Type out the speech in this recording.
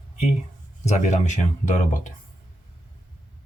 I zabieramy się do roboty.